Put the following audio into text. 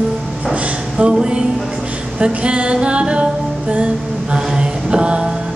Awake, but cannot open my eyes.